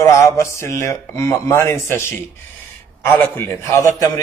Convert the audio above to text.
بسرعة بس اللي ما ننسى شيء. على كل هذا التمرين.